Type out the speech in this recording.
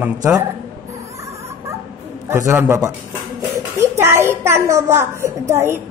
Cek. Geseran Bapak. Ini jahitan, Bapak. Jahit.